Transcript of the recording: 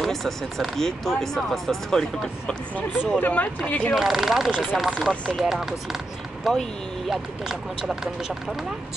Me sta senza biglietto e sta a fare sta storia per forza. Non solo, appena è arrivato ci siamo accorte che era così. Poi ha detto, ci ha cominciato a prenderci a parolacce.